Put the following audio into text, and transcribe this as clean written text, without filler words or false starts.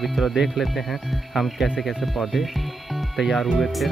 चलो देख लेते हैं हम कैसे कैसे पौधे तैयार हुए थे।